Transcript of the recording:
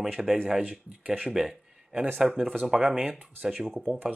Normalmente é R$ 10 de cashback. É necessário primeiro fazer um pagamento, você ativa o cupom, faz